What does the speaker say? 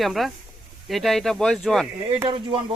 আমরা এটা বয়স জোয়ান। এটারও জুয়ান।